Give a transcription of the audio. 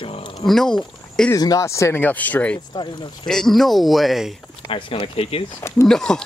No, it is not standing up straight. It's standing up straight. No way. Icing on the cake is? No.